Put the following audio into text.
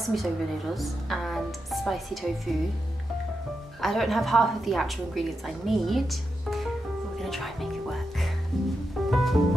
Some soba noodles and spicy tofu. I don't have half of the actual ingredients I need, but we're going to try and make it work.